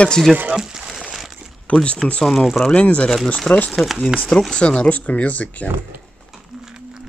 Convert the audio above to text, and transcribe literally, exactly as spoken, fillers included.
Идет пульт дистанционного управления, зарядное устройство и инструкция на русском языке.